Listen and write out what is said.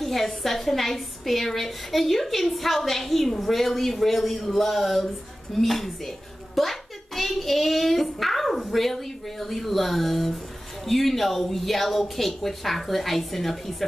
He has such a nice spirit, and you can tell that he really, really loves music. But the thing is, I really, really love, you know, yellow cake with chocolate icing, a piece of